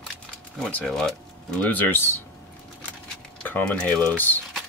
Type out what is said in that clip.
I wouldn't say a lot. Losers. Common halos.